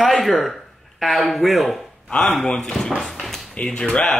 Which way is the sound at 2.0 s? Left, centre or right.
Left.